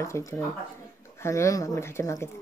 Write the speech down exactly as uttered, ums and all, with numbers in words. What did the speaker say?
수 있도록 하는 마음을 다짐하겠습니다.